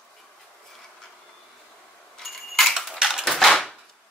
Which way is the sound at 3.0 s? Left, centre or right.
Centre.